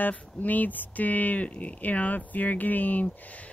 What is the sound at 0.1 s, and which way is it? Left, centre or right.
Speech, left.